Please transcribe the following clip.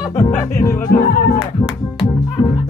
Il y a des vrais persos, ça.